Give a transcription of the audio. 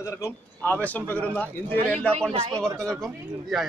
ആവേശം പകരുന്ന ഇന്ത്യയിലെ എല്ലാ കോൺഗ്രസ് പ്രവർത്തകർക്കും.